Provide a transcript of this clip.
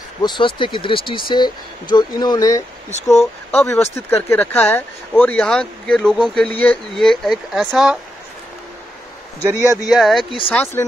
वो स्वास्थ्य की दृष्टि से जो इन्होंने इसको अव्यवस्थित करके रखा है और यहाँ के लोगों के लिए ये एक ऐसा जरिया दिया है कि सांस लेने।